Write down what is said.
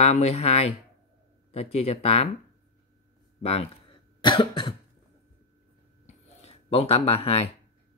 32 ta chia cho 8 bằng 4832.